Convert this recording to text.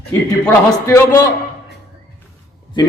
I Tripura hasteo bo.